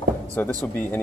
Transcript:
So this will be any